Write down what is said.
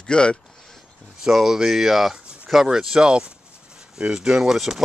Good. So the cover itself is doing what it's supposed.